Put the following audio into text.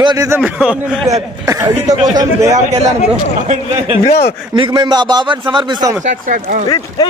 Bro నిజం bro. ఈత కోసం బేఆర్కి వెళ్ళాను బ్రో. బ్రో మీకు మేము ఆ బాబాని సమర్పిస్తాము.